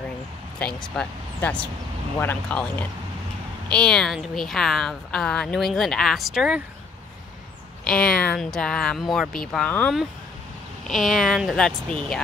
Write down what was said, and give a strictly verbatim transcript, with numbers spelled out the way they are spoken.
And things, but that's what I'm calling it. And we have uh, New England Aster and uh, more bee balm, and that's the uh,